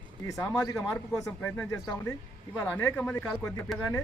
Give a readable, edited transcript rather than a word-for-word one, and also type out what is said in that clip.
ఈ సామాజిక మార్పు కోసం ప్రయత్నం చేస్తూ ఉంది. ఇవాళ అనేక మంది కొద్దిగానే.